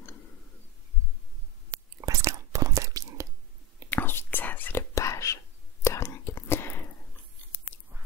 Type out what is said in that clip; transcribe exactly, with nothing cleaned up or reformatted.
Parce qu'un bon tapping. Ensuite, ça c'est le page turning.